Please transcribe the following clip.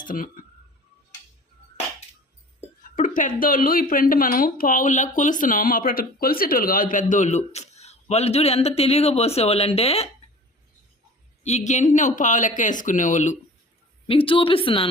ఇప్పుడు పెద్దోళ్ళు, ఇప్పుడంటే మనము పావుల్లా కొలుస్తున్నాము. అప్పుడు అట్లా కొలిసేటోళ్ళు కాదు పెద్దోళ్ళు. వాళ్ళు చూడు ఎంత తెలివిగా పోసేవాళ్ళు అంటే ఈ గెంటిని ఒక పావు లెక్క వేసుకునేవాళ్ళు. మీకు చూపిస్తున్నాను.